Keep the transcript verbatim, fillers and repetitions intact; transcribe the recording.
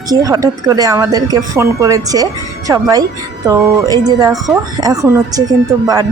কি হঠাৎ করে আমাদেরকে ফোন করেছে সবাই। তো এই যে দেখো, এখন হচ্ছে কিন্তু বার্থডে।